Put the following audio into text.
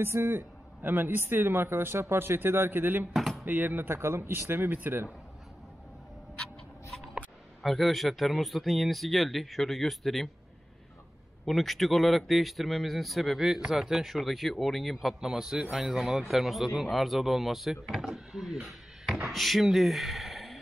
Yenisini hemen isteyelim arkadaşlar. Parçayı tedarik edelim ve yerine takalım. İşlemi bitirelim. Arkadaşlar, termostatın yenisi geldi. Şöyle göstereyim. Bunu kütük olarak değiştirmemizin sebebi zaten şuradaki o-ringin patlaması, aynı zamanda termostatın arızalı olması. Şimdi.